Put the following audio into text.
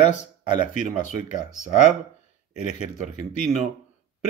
A la firma sueca Saab, el ejército argentino,